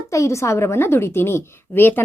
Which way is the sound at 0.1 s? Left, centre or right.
Left.